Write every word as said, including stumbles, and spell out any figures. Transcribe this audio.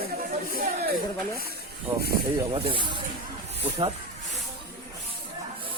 ও, এই আমাদের প্রসাদ।